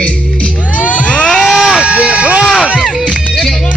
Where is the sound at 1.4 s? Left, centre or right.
Centre.